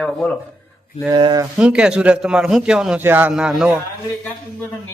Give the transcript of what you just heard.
બોલો. એટલે શું કે સુરેશ, તમારે શું કહેવાનું છે આ ના નવો? આંગળી કાપી.